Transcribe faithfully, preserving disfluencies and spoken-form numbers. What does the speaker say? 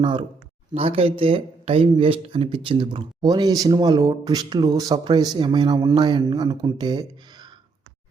నాకైతే time waste అనిపించింది bro. పోనీ ఈ సినిమాలో ట్విస్టులు, సర్ప్రైజ్ ఏమైనా ఉన్నాయని అనుకుంటే.